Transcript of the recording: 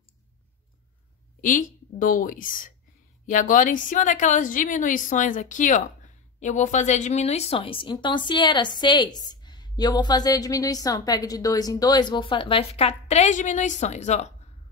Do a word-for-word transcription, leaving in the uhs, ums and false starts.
E dois. E agora, em cima daquelas diminuições aqui, ó, eu vou fazer diminuições. Então, se era seis, e eu vou fazer diminuição, pego de dois em dois, vou vai ficar três diminuições, ó.